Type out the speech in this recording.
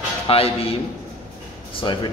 High beam. So if you're